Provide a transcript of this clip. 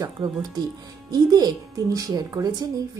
চক্রবর্তী। ঈদে তিনি শেয়ার করেছেন এই।